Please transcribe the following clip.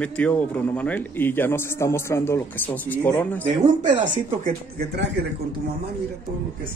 Mi tío Bruno Manuel y ya nos está mostrando lo que son sus coronas. De un pedacito que traje de con tu mamá, mira todo lo que es.